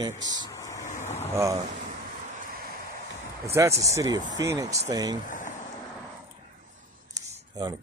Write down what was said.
If that's a City of Phoenix thing, and of